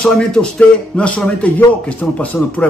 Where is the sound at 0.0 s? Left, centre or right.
Centre.